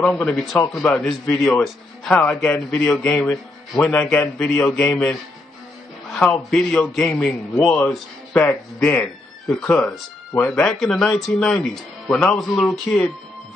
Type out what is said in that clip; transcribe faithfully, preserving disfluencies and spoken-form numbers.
What I'm gonna be talking about in this video is how I got into video gaming, when I got into video gaming, how video gaming was back then. Because when back in the nineteen nineties, when I was a little kid,